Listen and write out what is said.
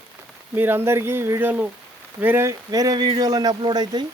మీరందరికీ వీడియోలు వేరే వేరే వీడియోలన్నీ అప్లోడ్ అవుతాయి.